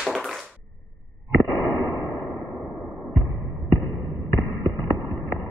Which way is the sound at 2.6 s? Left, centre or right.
Centre.